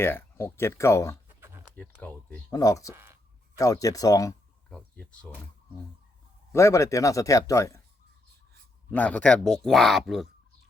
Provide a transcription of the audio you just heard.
679 679ติ มันออก 972 972 เลยบ่ได้เตรียมน้ำสะแทดจ้อยน้ำสะแทดบกวาบเลย